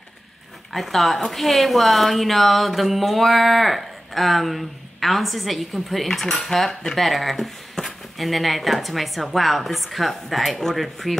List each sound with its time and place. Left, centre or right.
0.7 s a woman's voice: centre
7.0 s a woman's voice: centre